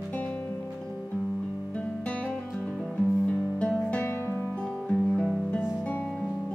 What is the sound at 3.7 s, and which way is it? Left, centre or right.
Music, centre.